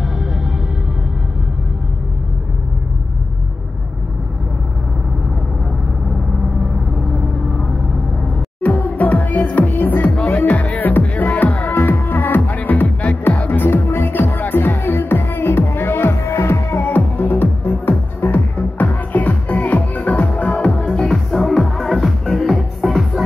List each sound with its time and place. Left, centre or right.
8.6 s music: left
10.1 s music: left
13.6 s music: left
21.1 s music: centre